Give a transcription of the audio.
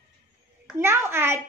Now add